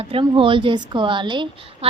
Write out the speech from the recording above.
మాత్రం హోల్ చేసుకోవాలి.